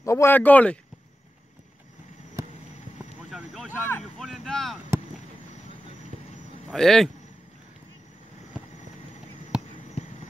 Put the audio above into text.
No puede haber goles. Go, Xavi, go, Xavi, you're falling down. Está bien.